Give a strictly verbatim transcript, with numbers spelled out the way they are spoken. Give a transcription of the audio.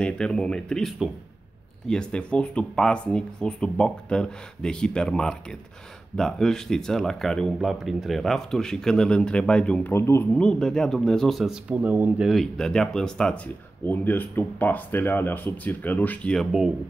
Termometristul este fostul paznic, fostul doctor de hipermarket. Da, îl știți, ăla care umbla printre rafturi și când îl întrebai de un produs, nu dădea Dumnezeu să-ți spună unde îi, dădea pe-n stație. Unde-s tu pastele alea subțiri, că nu știe bou?